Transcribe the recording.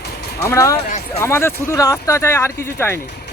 আমরা আমাদের শুধু রাস্তা চাই, আর কিছু চাইনি।